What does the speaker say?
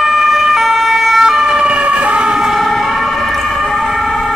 (no speech)